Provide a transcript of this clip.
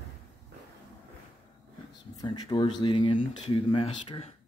Got some French doors leading into the master.